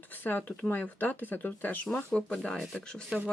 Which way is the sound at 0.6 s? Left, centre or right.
Left.